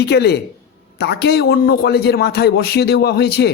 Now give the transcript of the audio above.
বিকেলে তাকেই অন্য কলেজের মাথায় বসিয়ে দেওয়া হয়েছে।